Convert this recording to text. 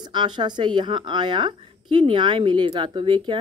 आशा से यहाँ आया कि न्याय मिलेगा। तो वे क्या?